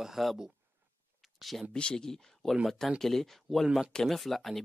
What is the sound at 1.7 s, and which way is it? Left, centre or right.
Speech, centre.